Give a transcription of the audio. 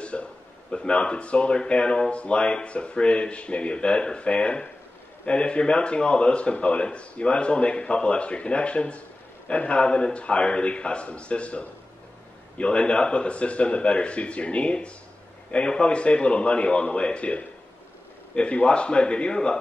System with mounted solar panels, lights, a fridge, maybe a vent or fan. And if you're mounting all those components, you might as well make a couple extra connections and have an entirely custom system. You'll end up with a system that better suits your needs, and you'll probably save a little money along the way too. If you watched my video about